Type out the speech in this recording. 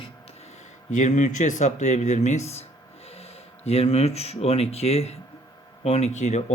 23'ü hesaplayabilir miyiz? 23, 12, 12 ile